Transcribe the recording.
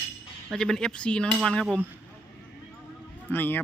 น่าจะเป็น FC น้องวันครับผม นี่ครับ